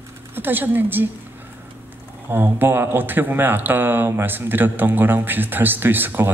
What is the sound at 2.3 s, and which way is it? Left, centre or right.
Speech, right.